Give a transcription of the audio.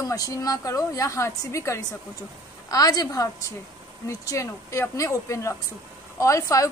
મશીનમાં કરો યા હાથથી બી કરી શકો છો. આ જે ભાગ છે નીચેનો, એ આપણે ઓપન રાખશું. All five.